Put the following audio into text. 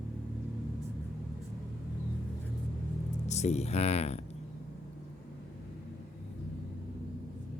45